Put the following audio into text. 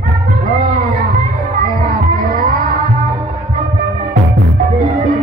Oh, era.